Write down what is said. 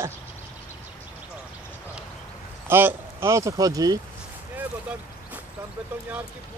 A o co chodzi? Nie, bo tam betoniarki.